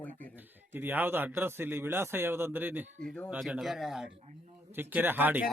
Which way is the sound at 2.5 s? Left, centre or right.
Right.